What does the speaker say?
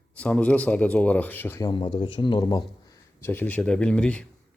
Sanuzel sadəcə olaraq işıq yanmadığı üçün normal çəkiliş edə bilmirik.